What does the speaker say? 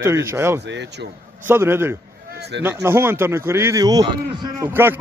Jel? Sad u nedelju. Na humanitarnoj koridi u Kakti.